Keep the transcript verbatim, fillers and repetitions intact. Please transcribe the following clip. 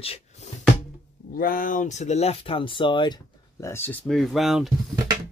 Round to the left hand side, let's just move round.